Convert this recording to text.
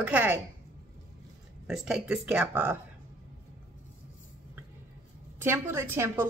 Okay, let's take this cap off. Temple to Temple